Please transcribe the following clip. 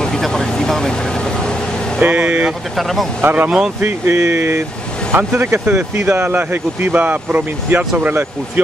Quita por encima de los intereses personales. ¿Le va a contestar Ramón? A Ramón, sí. Antes de que se decida la ejecutiva provincial sobre la expulsión